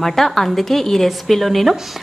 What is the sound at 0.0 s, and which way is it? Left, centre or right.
A woman's voice, centre.